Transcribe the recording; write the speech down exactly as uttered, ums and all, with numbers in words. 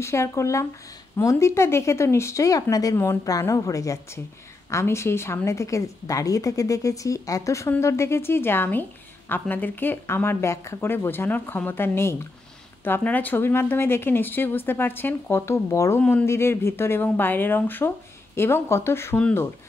Share করলাম। মন্দিরটা দেখে তো নিশ্চয়ই আপনাদের মন প্রাণও ভরে যাচ্ছে। আমি সেই সামনে থেকে দাঁড়িয়ে থেকে দেখেছি, এত সুন্দর দেখেছি যা আমি আপনাদেরকে আমার ব্যাখ্যা করে বোঝানোর ক্ষমতা নেই। তো আপনারা ছবির মাধ্যমে দেখে নিশ্চয়ই বুঝতে পারছেন কত বড় মন্দিরের ভিতর এবং বাইরের অংশ এবং কত সুন্দর।